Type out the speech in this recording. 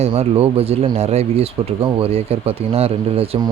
இது மாதிரி லோ பட்ஜெட்டில் நிறைய வீடியோஸ் போட்டிருக்கோம். ஒரு ஏக்கர் பார்த்தீங்கன்னா 2 லட்சம்.